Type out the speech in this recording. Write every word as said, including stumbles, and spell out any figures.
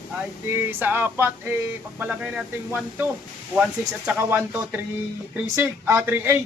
Ay di sa apat, eh, pagpalagay natin one two, one six at saka one two, three, three six, ah, three eight.